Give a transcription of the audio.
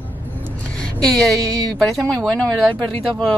Y parece muy bueno, ¿verdad? El perrito.